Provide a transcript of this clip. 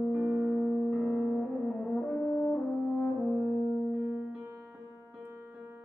(no speech)